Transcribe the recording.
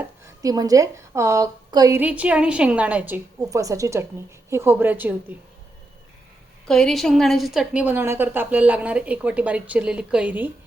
ती म्हणजे कैरीची आणि शेंगदाण्याची उपवासाची चटणी. ही खोबऱ्याची होती. कैरी शेंगदाण्याची चटणी बनवण्याकरता आपल्याला लागणार एक वाटी बारीक चिरलेली कैरी.